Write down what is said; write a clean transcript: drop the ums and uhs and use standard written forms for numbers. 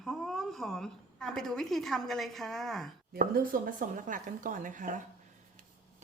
หอมหอมตามไปดูวิธีทำกันเลยค่ะ เดี๋ยวมาดูส่วนผสมหลักๆกันก่อนนะคะ